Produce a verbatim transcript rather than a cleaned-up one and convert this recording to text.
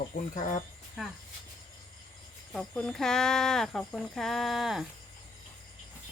ขอบคุณครับ ค่ะ ขอบคุณค่ะ ขอบคุณค่ะ